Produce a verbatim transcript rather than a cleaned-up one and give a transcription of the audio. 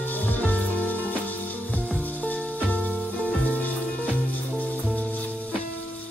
(no speech)